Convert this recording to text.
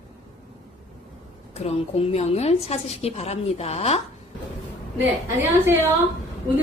그런 공명을 찾으시기 바랍니다. 네, 안녕하세요.